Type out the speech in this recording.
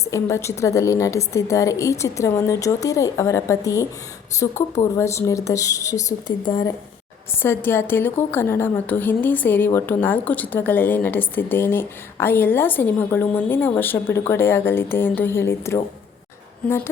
ಎಂಬ ಚಿತ್ರದಲ್ಲಿ ನಟಿಸುತ್ತಿದ್ದಾರೆ. ಈ ಚಿತ್ರವನ್ನು ಜ್ಯೋತಿ ರೈ ಅವರ ಪತಿ ಸುಕು ಪೂರ್ವಜ್ ನಿರ್ದೇಶಿಸುತ್ತಿದ್ದಾರೆ. ಸದ್ಯ ತೆಲುಗು, ಕನ್ನಡ ಮತ್ತು ಹಿಂದಿ ಸೇರಿ ಒಟ್ಟು ನಾಲ್ಕು ಚಿತ್ರಗಳಲ್ಲಿ ನಟಿಸುತ್ತಿದ್ದೇನೆ. ಆ ಎಲ್ಲಾ ಸಿನಿಮಾಗಳು ಮುಂದಿನ ವರ್ಷ ಬಿಡುಗಡೆಯಾಗಲಿದೆ ಎಂದು ಹೇಳಿದ್ರು. ನಟ.